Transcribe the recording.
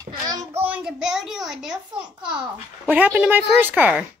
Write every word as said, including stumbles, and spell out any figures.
I'm going to build you a different car. What happened to my first car?